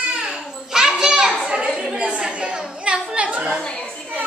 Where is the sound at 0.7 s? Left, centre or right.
Centre.